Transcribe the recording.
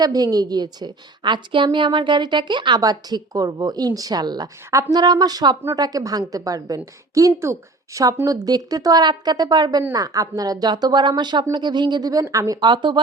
ভেঙে গিয়েছে। আজকে আমি আমার গাড়িটাকে আবার ঠিক করব ইনশাল্লাহ। আপনারা আমার স্বপ্নটাকে ভাঙতে পারবেন, কিন্তু স্বপ্ন দেখতে তো আর আটকাতে পারবেন না। আপনারা যতবার আমার স্বপ্নকে ভেঙে দিবেন, আমি অতবার।